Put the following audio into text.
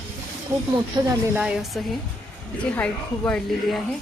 खूप मोठं झालेलं आहे असं हे. त्याची हाईट खूप वाढलेली आहे.